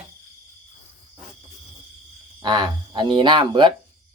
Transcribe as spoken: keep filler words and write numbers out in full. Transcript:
อ่า อันนี้น้ำเบิด